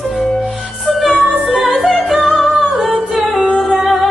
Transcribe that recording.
Snel sluit ik alle deuren.